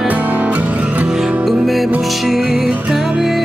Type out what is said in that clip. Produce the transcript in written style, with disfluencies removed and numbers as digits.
梅干し食べ。